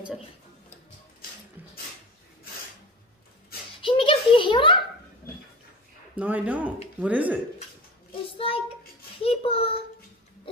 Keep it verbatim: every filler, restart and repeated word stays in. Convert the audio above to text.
It's okay. Hey, Miguel, do you hear that? No, I don't. What is it? It's like people.